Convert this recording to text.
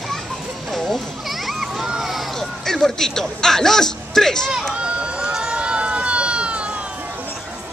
El muertito a las 3.